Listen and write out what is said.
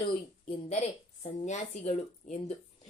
ಎಂದರೆ ಸನ್ಯಾಸಿಗಳು ಎಂದು.